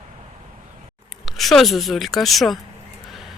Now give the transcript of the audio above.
Що, Зозулька, що?